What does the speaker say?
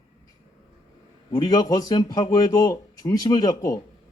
우리가 거센 파고에도 중심을 잡고.